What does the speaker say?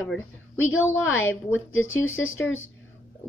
We go live with the two sisters.